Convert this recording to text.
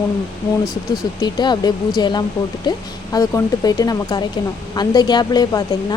மூணு சுற்று சுற்றிட்டு அப்படியே பூஜையெல்லாம் போட்டுட்டு அதை கொண்டு போயிட்டு நம்ம கரைக்கணும். அந்த கேப்லேயே பார்த்திங்கன்னா.